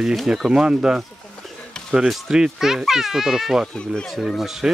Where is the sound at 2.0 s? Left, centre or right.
Centre.